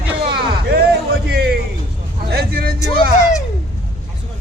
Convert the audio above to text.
Jai OG. Jai Chiranjeeva.